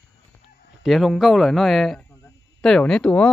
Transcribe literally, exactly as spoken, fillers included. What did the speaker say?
Tiền lông câu lại nó tới rồi nè tụi.